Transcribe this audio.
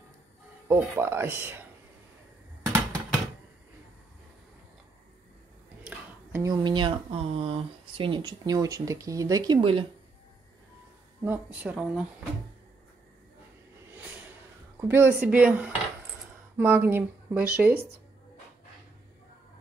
Опа. Они у меня сегодня чуть не очень такие едоки были, но все равно. Купила себе магний B6.